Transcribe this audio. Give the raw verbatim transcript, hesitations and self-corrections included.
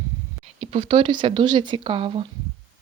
І, повторюся, дуже цікаво.